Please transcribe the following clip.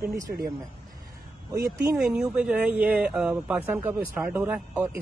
पिंडी stadium में। और ये 3 वेन्यू पे जो है ये पाकिस्तान कप स्टार्ट हो रहा है और।